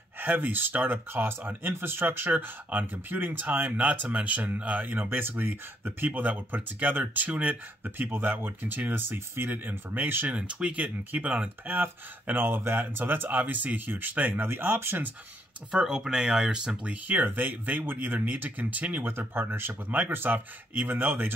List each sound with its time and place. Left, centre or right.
0.2 s speech: right
10.3 s speech: centre
11.7 s speech: right
15.7 s speech: centre
17.1 s speech: right
19.0 s speech: right